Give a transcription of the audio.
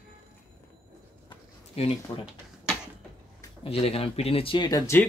Unique product. এই যে দেখেন আমি পিটিয়ে নিচ্ছি, এটা যে।